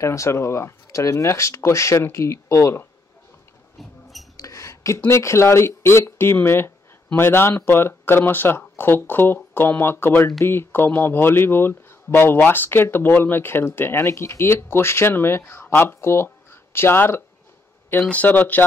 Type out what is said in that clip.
Answer होगा। चलिए next question की ओर। कितने खिलाड़ी एक टीम में मैदान पर क्रमशः kho kho, comma kabaddi, comma volleyball व बास्केटबॉल में खेलते हैं? यानी कि एक क्वेश्चन में आपको 4 आंसर और 4।